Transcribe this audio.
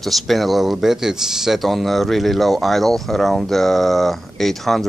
To spin a little bit. It's set on a really low idle, around 800.